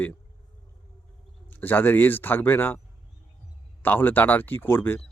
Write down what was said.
যাদের এজ থাকবে না তাহলে তারা আর কি করবে?